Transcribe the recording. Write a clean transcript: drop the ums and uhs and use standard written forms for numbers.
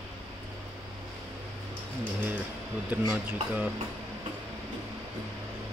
यह है रुद्रनाथ जी का।